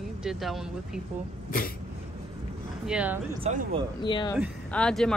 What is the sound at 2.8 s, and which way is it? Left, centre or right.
Speech, centre.